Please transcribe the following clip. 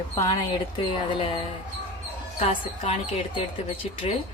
பானை எடுத்து அதில் காசு காணிக்கை எடுத்து எடுத்து வச்சிட்டு.